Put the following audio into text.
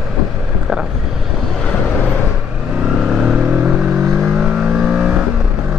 करा.